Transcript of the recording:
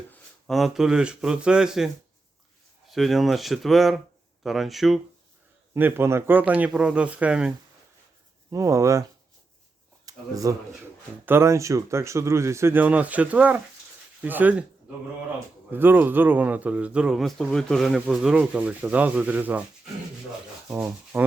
Анатолійович в процесі. Сьогодні у нас четвер, Таранчук. Не по накатаній, правда, схемі. Ну, але Таранчук. Так що, друзі, сьогодні у нас четвер. І сьогодні. Доброго ранку. Здоров, здоров, Анатолій, здоров. Ми з тобою теж не поздоровкалися, да, з утреца? Да. О.